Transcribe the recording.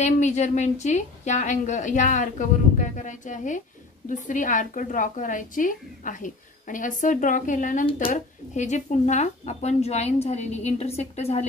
Same मेजरमेंटची या आर्कवरून काय करायचे आहे, दुसरी आर्क ड्रॉ करायची आहे. आणि असं ड्रॉ केल्यानंतर हे जे पुन्हा आपण जॉईन झालेली, इंटरसेक्ट झालेली.